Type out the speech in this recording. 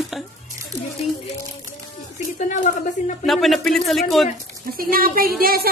Sige, tanawa ka basin na. Napay napilit sa likod. Masig na apay diya sa.